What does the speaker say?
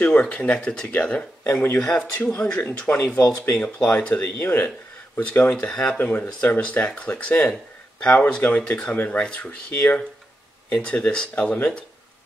Two are connected together, and when you have 220 volts being applied to the unit, what's going to happen when the thermostat clicks in, power is going to come in right through here into this element.